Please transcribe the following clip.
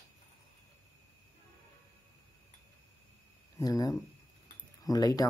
இருங்க, உங்கள் லைட்.